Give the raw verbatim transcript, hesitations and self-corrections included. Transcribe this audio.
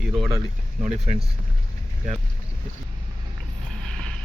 ಈ ರೋಡಲ್ಲಿ ನೋಡಿ ಫ್ರೆಂಡ್ಸ್. ಯಾರು.